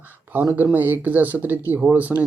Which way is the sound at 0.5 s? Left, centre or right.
Right.